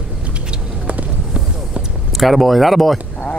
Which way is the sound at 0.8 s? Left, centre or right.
Right.